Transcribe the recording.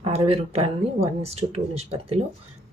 60 రూపాయలని 1:2 నిష్పత్తిలో.